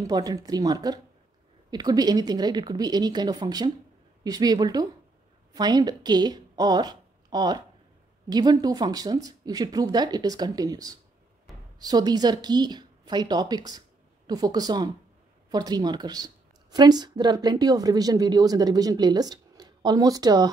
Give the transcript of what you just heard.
Important 3 marker. It could be anything, right? It could be any kind of function. You should be able to find k or given two functions, you should prove that it is continuous. So these are key 5 topics to focus on for 3 markers. Friends, there are plenty of revision videos in the revision playlist. Almost